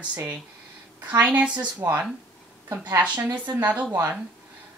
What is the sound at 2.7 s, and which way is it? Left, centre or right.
Speech, right.